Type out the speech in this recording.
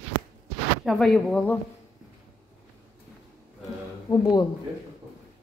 Já veio o bolo. O bolo.